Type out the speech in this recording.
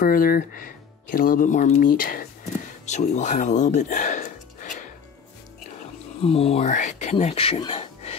Further, get a little bit more meat, so we will have a little bit more connection.